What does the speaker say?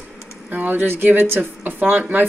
Now I'll just give it to a font. My